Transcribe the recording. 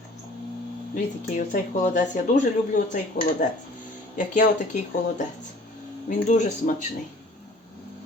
Дивіться, який оцей холодець. Я дуже люблю оцей холодець. Як я отакий холодець. Він дуже смачний.